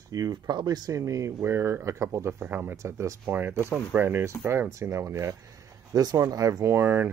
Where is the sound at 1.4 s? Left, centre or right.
Right.